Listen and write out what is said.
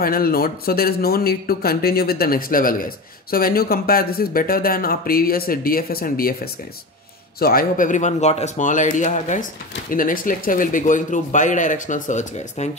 Final node, so there is no need to continue with the next level, guys. So when you compare, this is better than our previous DFS and BFS, guys. So I hope everyone got a small idea, guys. In the next lecture, we'll be going through bidirectional search, guys. Thank you.